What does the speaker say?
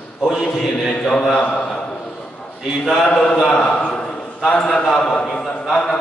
ဘုန်းကြီးဖြစ်ရင်လည်း ကျောင်းသားမကဘူး။ ဒီသားသုံးသား သားနှစ်သားပေါ့။ ဒီသားနှစ်